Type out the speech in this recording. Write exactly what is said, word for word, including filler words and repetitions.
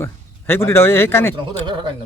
সেই গুটিটা এই কানে। হুদাই ফের।